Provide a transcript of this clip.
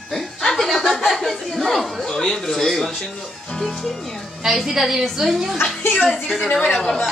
¿Eh? Ah, te la contaste. No. Todo bien, pero Sí. se van yendo. Qué genio. ¿La visita tiene sueño? Iba a decir si no me lo acordaba.